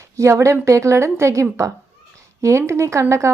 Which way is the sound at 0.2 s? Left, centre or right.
Right.